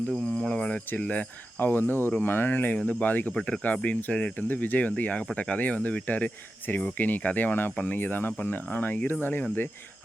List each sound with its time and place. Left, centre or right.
0.3 s speech: left
3.3 s speech: centre; by 9.1 s left